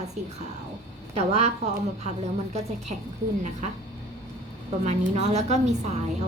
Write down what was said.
สีขาว แต่ว่าพอเอามาพับแล้วมันก็จะแข็งขึ้นนะคะ ประมาณนี้เนาะแล้วก็มีสายเอา